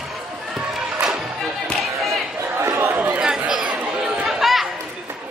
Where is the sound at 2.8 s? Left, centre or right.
Right.